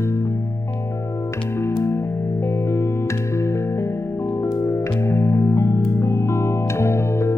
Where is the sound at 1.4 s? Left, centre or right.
Left.